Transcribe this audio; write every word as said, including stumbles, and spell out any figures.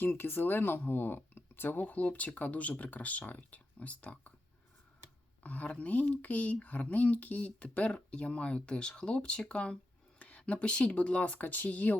Відтінки зеленого цього хлопчика дуже прикрашають. Ось так. Гарненький, гарненький. Тепер я маю теж хлопчика. Напишіть, будь ласка, чи є.